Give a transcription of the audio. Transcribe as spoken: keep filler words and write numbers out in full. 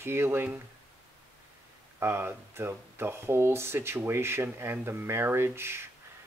Healing uh, the, the whole situation and the marriage.